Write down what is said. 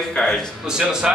Card. Luciano.